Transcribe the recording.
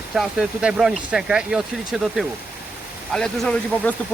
Trzeba sobie tutaj bronić szczękę i odchylić się do tyłu. Ale dużo ludzi po prostu.